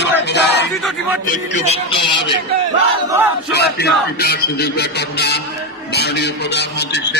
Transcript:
ঐক্যবদ্ধভাবে জাতির পিতা সুযোগ্য কন্যা মাননীয় প্রধানমন্ত্রী।